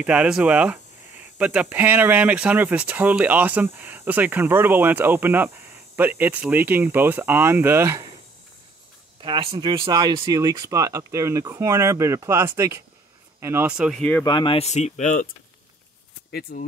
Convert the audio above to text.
That as well. But the panoramic sunroof is totally awesome. Looks like a convertible when it's opened up, but it's leaking both on the passenger side. You see a leak spot up there in the corner, bit of plastic, and also here by my seatbelt. It's